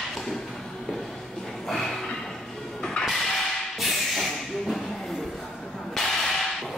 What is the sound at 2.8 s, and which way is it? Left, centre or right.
Music, centre.